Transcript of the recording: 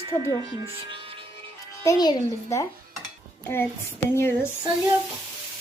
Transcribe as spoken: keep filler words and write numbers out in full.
Tadı yokmuş. Deneyelim biz de. Evet, deniyoruz. Tadı yok.